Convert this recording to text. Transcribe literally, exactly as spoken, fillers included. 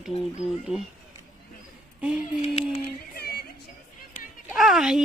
Du du du. Evet. Ah.